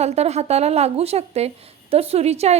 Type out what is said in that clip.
तर हाताला लागू शकते, तर सुरीच्या.